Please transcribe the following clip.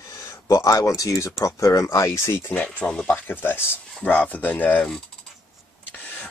But I want to use a proper IEC connector on the back of this rather than